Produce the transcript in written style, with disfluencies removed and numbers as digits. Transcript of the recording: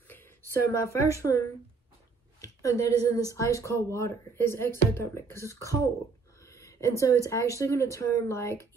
So my first one, and that is in this ice cold water, is exothermic because it's cold. And so it's actually going to turn like